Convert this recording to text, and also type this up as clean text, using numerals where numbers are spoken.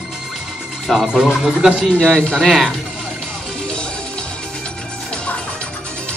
さあ、これも難しいんじゃないですかね。